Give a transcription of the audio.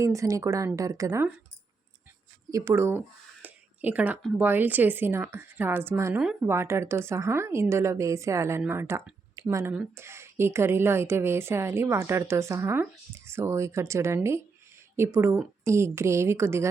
Beans అని కూడా అంటారు కదా. ఇప్పుడు ఇక్కడ బాయిల్ చేసిన రాజ్మాను వాటర్తో సహా ఇందులో వేసేయాలన్నమాట. మనం ఈ కర్రీలో అయితే వేసేయాలి వాటర్తో సహా. సో ఇక్కడ చూడండి, ఇప్పుడు ఈ గ్రేవీ కొద్దిగా.